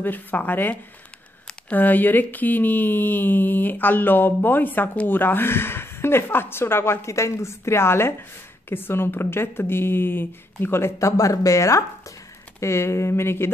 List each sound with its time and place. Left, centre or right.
0.0 s speech: left